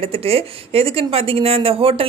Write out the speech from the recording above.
எடுத்துகிட்டு எதுக்குன்னு பார்த்தீங்கன்னா இந்த ஹோட்டல்.